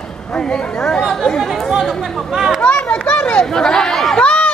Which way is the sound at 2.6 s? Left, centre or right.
Left.